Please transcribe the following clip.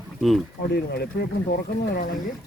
അവിടെ ഇരുന്നോളൂ. എപ്പോഴെപ്പോഴും തുറക്കുന്നവരാണെങ്കിൽ.